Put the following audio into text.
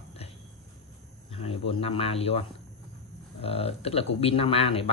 Đây, 2V 5A Lion. Tức là cục pin 5A này.